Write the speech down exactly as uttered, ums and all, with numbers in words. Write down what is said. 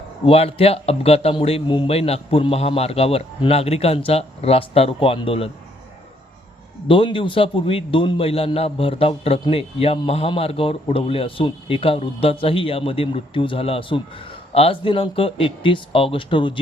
वाढत्या अपघातामुळे मुंबई नागपूर महामार्गावर नागरिकांचा रास्ता रोको आंदोलन. दोन दिवसापूर्वी दोन महिलांना भरधाव ट्रकने या महामार्गावर उडवले असून एका वृद्धाचाही यामध्ये मृत्यू झाला असून आज दिनांक एकतीस ऑगस्ट रोजी.